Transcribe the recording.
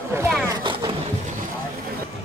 Yeah.